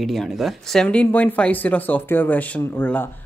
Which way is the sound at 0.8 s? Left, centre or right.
Centre.